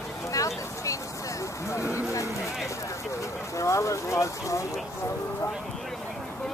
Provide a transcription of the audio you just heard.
Mouth has changed to.